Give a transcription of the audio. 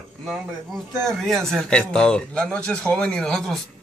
No, hombre, ustedes ríanse. Es todo. La noche es joven y nosotros.